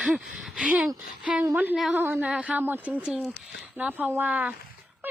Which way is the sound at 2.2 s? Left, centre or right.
Centre.